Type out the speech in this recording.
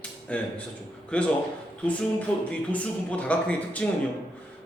네, 있었죠. 그래서 이 도수 분포 다각형의 특징은요.